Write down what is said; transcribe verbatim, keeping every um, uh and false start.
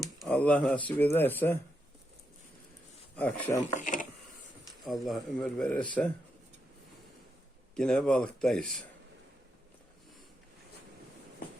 Allah nasip ederse akşam, Allah ömür verirse yine balıktayız.